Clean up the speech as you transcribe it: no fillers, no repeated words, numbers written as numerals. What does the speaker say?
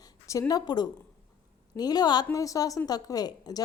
చిన్నప్పుడు నీలో ఆత్మవిశ్వాసం తక్కువే.